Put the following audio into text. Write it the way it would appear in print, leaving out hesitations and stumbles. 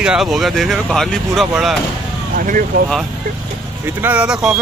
गायब हो गया, देखे खाली पूरा पड़ा है। हाँ, इतना ज़्यादा खौफ।